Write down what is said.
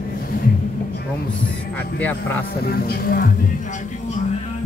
Vamos até a praça ali no.